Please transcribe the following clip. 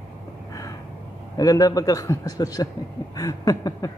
Ang ganda pagkakamasod siya.